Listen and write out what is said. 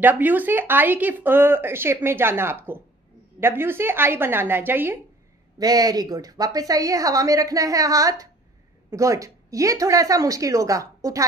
W से आई की shape में जाना आपको, W से आई बनाना है, जाइए, वेरी गुड। वापस आइए, हवा में रखना है हाथ, गुड। ये थोड़ा सा मुश्किल होगा, उठा।